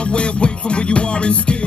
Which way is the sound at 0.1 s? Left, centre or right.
Left.